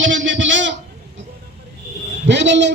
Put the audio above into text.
లోపల బోధనలో.